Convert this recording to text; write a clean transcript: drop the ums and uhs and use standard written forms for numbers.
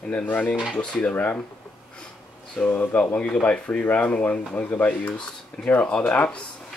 And then running, you'll see the RAM. So about 1 gigabyte free RAM and 1 gigabyte used. And here are all the apps.